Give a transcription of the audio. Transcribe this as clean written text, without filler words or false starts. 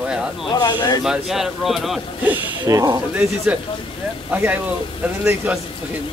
Out. You had it right on. Shit. And then she said, okay, well, and then these guys fucking.